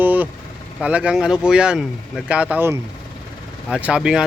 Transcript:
Talagang ano po yan, nagkataon. At sabi nga